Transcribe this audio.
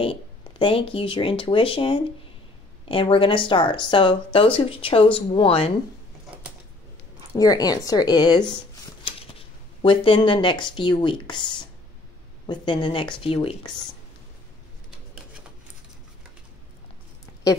Think, use your intuition, and we're going to start. So those who chose one, your answer is within the next few weeks. Within the next few weeks. If